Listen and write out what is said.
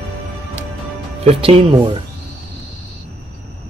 15 more.